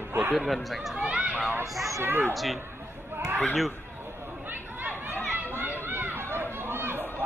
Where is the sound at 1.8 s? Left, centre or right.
Right.